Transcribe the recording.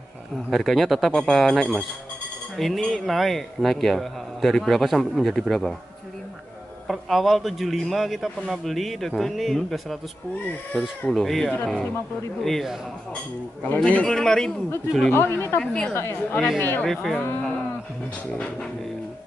Harganya tetap apa naik, Mas? Ini naik. Naik ya. Dari berapa sampai menjadi berapa? 75. Per awal 75 kita pernah beli, dan ini udah 110. 110. Iya. 150.000. Iya. Kalau ini 75.000. 75. Oh, ini tabung ya, ya? Oh, Iya, refill. Refill. Oke.